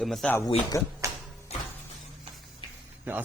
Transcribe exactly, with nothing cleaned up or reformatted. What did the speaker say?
Mathabu ika.